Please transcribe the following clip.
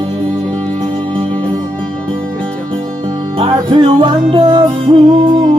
I feel wonderful.